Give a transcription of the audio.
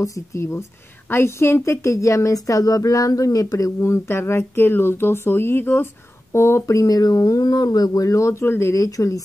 Positivos. Hay gente que ya me ha estado hablando y me pregunta: Raquel, los dos oídos o primero uno, luego el otro, el derecho, el